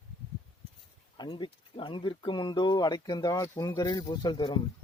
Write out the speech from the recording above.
அன்பிற்கும் உண்டோ அடைக்கந்தால் புன்கரில் பூசல் தரும்.